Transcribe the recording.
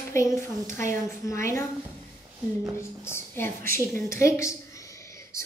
Springt vom Dreier und vom Einer mit verschiedenen Tricks.